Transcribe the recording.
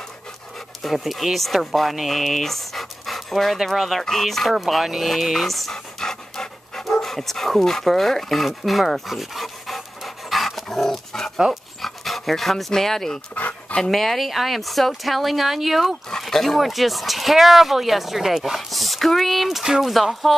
Look at the Easter bunnies. Where are the other Easter bunnies? It's Cooper and Murphy. Oh, here comes Maddie. And Maddie, I am so telling on you. You were just terrible yesterday. Screamed through the whole